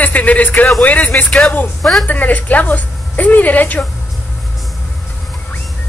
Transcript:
Tener esclavo, eres mi esclavo. Puedo tener esclavos, es mi derecho.